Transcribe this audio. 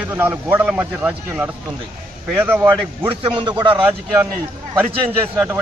నాలుగు గోడల మధ్య రాజకీయం నడుస్తుంది. పేదవాడి గుడిసె ముందు కూడా రాజకీయాన్ని పరిచయం చేసినటువంటి.